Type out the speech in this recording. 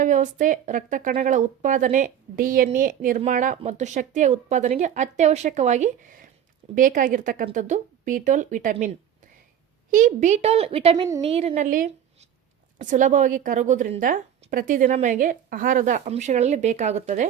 ವ್ಯವಸ್ಥೆ, ರಕ್ತ ಕಣಗಳ ಉತ್ಪಾದನೆ, DNA ನಿರ್ಮಾಣ ಮತ್ತು ಶಕ್ತಿಯ ಉತ್ಪಾದನೆಗೆ ಅತ್ಯವಶ್ಯಕವಾಗಿ ಬೇಕಾಗಿರ್ತಕ್ಕಂಥದ್ದು B12 vitamin. ಈ B12 vitamin ನೀರಿನಲ್ಲಿ ಸುಲಭವಾಗಿ ಕರಗೋದ್ರಿಂದ ಪ್ರತಿದಿನ ನಮಗೆ ಆಹಾರದ ಅಂಶಗಳಲ್ಲಿ ಬೇಕಾಗುತ್ತದೆ.